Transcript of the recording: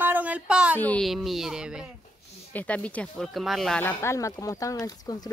El palo. Sí, mire, ve. Estas bichas por quemar la palma, como están construyendo.